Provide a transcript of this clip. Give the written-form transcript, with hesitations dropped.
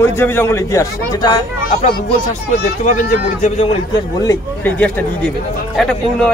মরিচঝাঁপি জঙ্গল ইতিহাস, যেটা আপনারা গুগল সার্চ করে দেখতে পাবেন যে মরিচঝাঁপি জঙ্গল ইতিহাস বললেই সেই ইতিহাসটা দিয়ে দেবে। একটা করুণা।